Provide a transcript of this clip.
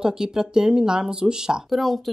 Aqui para terminarmos o chá. Pronto,